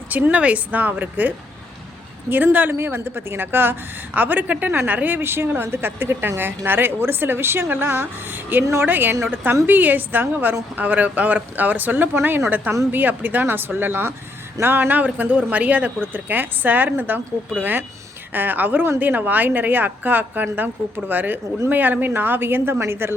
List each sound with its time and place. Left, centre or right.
0.1 s speech: right
2.3 s speech: right
2.7 s a woman's voice: right
8.6 s a woman's voice: right
8.9 s a woman's voice: right